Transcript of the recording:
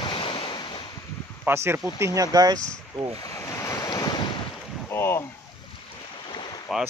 Pasir putihnya guys. Tuh. Oh.